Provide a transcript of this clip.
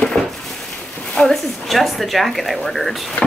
Oh, this is just the jacket I ordered.